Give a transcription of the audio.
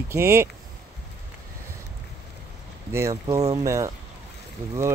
You can't, then pull them out. The Lord.